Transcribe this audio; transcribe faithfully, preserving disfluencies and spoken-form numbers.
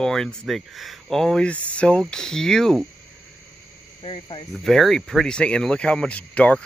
Corn snake. Oh, he's so cute. Very feisty. Very pretty snake. And look how much darker.